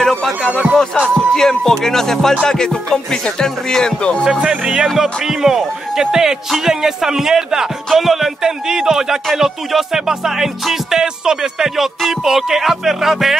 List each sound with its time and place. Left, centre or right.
0.5 s music: right
1.3 s music: centre
4.2 s music: centre
4.9 s speech: centre